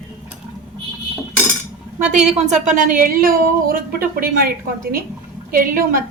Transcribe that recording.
ಮತ್ತು ಇದಕ್ಕೆ ಒಂದು ಸ್ವಲ್ಪ ನಾನು ಎಳ್ಳು ಹುರಿದ್ಬಿಟ್ಟು ಪುಡಿ ಮಾಡಿ ಇಟ್ಕೊತೀನಿ. ಎಳ್ಳು ಮತ್ತು.